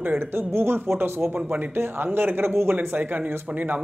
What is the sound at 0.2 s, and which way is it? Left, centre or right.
A man's voice, right.